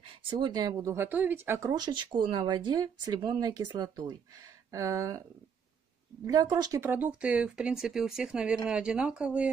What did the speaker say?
Сегодня я буду готовить окрошечку на воде с лимонной кислотой. Для окрошки продукты, в принципе, у всех, наверное, одинаковые.